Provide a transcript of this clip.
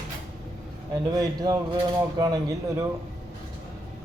അതിന്റെ വെയിറ്റ് നമുക്ക് നോക്കുകയാണെങ്കിൽ ഒരു